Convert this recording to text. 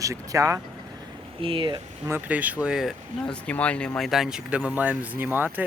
Життя. І ми прийшли на знімальний майданчик, де ми маємо знімати.